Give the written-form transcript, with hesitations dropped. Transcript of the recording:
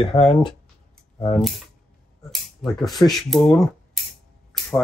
Your hand and like a fish bone, try.